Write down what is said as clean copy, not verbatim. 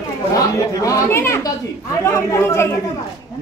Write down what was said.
हाँ, ये ठेकेदारी। हमको नहीं चाहिए।